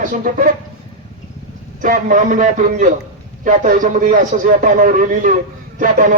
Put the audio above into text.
असून तो परत त्या महामंडळापर्यंत गेला की आता ह्याच्यामध्ये असं या पानावर हे लिहिले, त्या पानावर.